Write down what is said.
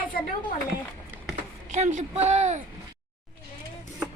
สะดุ้งหมดเลย ทำซุปเปอร์